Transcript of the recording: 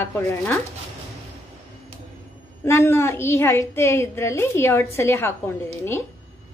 ಹಾಕೊಳ್ಳೋಣ. ನಾನು ಈ ಅಳತೆ ಇದರಲ್ಲಿ 2 ಸಲ ಹಾಕ್ಕೊಂಡಿದ್ದೀನಿ.